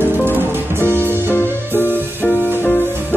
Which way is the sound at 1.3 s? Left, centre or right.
Left.